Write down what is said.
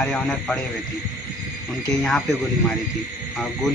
हमारे ऑनर पड़े हुए थे, उनके यहाँ पे गोली मारी थी और गोली।